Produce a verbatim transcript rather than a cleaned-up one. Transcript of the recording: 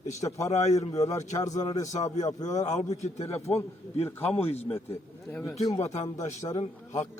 İşte para ayırmıyorlar, kar zarar hesabı yapıyorlar. Halbuki telefon bir kamu hizmeti. Evet. Bütün vatandaşların hakkı.